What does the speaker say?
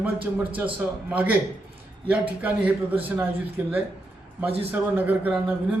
निर्मल चेंबरच्या मागे या ठिकाणी हे प्रदर्शन आयोजित केलं आहे. माझी सर्व नगरकरांना विनंती.